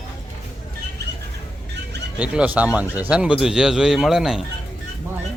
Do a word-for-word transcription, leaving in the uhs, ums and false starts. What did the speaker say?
કેટલો સામાન છે છે ને બધું જે જોઈ મળે ને.